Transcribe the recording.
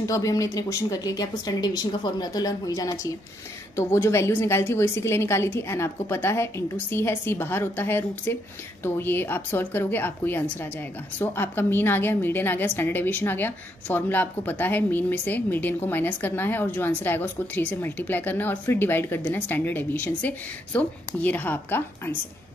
तो अभी हमने इतने क्वेश्चन कर लिए कि आपको स्टैंडर्ड डेविएशन का फॉर्मूला तो लर्न हो ही जाना चाहिए। तो वो जो वैल्यूज निकाली थी वो इसी के लिए निकाली थी। एन आपको पता है, इंटू सी है, सी बाहर होता है रूट से, तो ये आप सॉल्व करोगे आपको ये आंसर आ जाएगा। सो आपका मीन आ गया, मीडियन आ गया, स्टैंडर्ड डेविएशन आ गया। फॉर्मूला आपको पता है, मीन में से मीडियन को माइनस करना है और जो आंसर आएगा उसको 3 से मल्टीप्लाई करना है और फिर डिवाइड कर देना है स्टैंडर्ड डेविएशन से। सो ये रहा आपका आंसर।